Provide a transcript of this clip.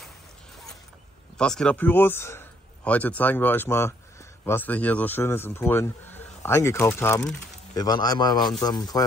Was geht ab, Pyros? Heute zeigen wir euch mal, was wir hier so Schönes in Polen eingekauft haben. Wir waren einmal bei unserem Feuer.